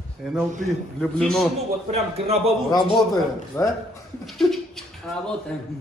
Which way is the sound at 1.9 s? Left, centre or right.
Right.